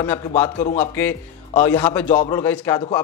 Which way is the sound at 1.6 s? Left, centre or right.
Centre.